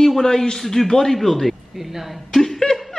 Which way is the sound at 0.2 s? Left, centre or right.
Left.